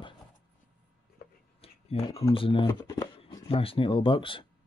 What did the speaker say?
Yeah, it comes in a nice neat little box.